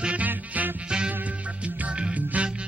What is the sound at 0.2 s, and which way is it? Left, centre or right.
Music, right.